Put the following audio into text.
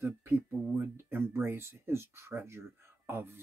the people would embrace his treasure of